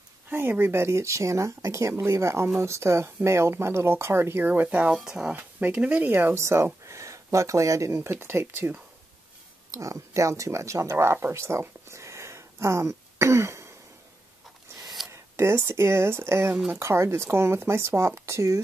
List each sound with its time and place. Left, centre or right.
0.3 s speech: right
4.5 s speech: right
4.9 s speech: centre
5.3 s speech: right
6.1 s speech: right
9.7 s speech: right
11.9 s throat clearing: right
15.0 s a sound: centre
15.3 s speech: right